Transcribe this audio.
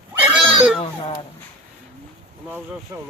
О, гарно. Вона вже все.